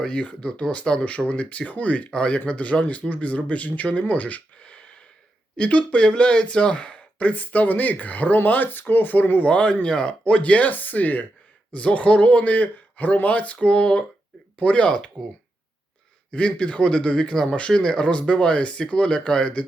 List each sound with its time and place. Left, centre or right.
0.1 s speech: left
2.0 s speech: left
9.5 s speech: left
11.7 s speech: left
16.3 s speech: left